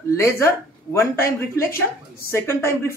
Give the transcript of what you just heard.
Laser, one time reflection, second time.